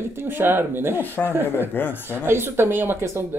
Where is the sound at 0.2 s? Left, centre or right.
Right.